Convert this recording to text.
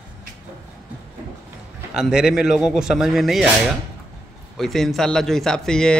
अंधेरे में लोगों को समझ में नहीं आएगा। वैसे इंशाल्लाह जो हिसाब से ये।